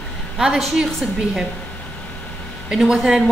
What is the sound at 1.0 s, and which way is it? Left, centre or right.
Speech, centre.